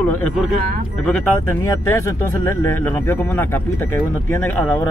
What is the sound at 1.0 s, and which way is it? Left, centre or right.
Speech, centre.